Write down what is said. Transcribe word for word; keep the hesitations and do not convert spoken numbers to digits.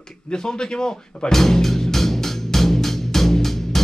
で、その時もやっぱり練習する。